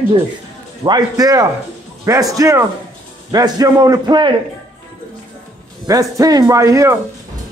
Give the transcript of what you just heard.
Right there. Best gym. Best gym on the planet. Best team right here.